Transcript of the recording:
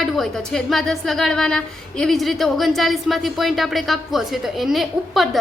હોય તો છેદમાં 10 લગાડવાના. એવી જ રીતે 39માંથી પોઈન્ટ આપણે કાપવો છે તો એને ઉપર.